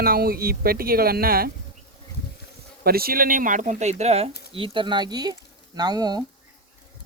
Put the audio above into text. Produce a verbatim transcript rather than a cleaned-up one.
ನಾವು ಈ ಪೆಟ್ಟಿಗೆಗಳನ್ನು ಪರಿಶೀಲನೆ ಮಾಡ್ಕೊತ ಇದ್ರೆ ಈ ಥರನಾಗಿ ನಾವು.